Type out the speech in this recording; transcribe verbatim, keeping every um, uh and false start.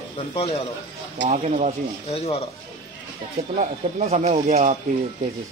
धनपाल यादव। कहाँ के निवासी हैं? एजवारा। तो कितना कितना समय हो गया आपकी केसेस?